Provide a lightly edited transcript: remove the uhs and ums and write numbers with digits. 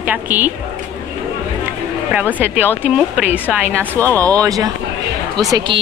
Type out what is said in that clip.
Aqui, pra você ter ótimo preço aí na sua loja. Você que